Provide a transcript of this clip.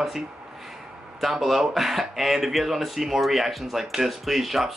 Down below. And if you guys want to see more reactions like this, please drop